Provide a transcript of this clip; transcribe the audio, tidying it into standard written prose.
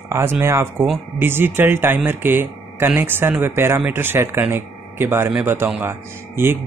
आज मैं आपको डिजिटल टाइमर के कनेक्शन व पैरामीटर सेट करने के बारे में बताऊंगा। ये एक